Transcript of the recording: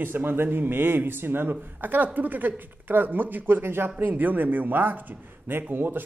Mandando e-mail, ensinando aquela monte de coisa que a gente já aprendeu no e-mail marketing, né, com outras.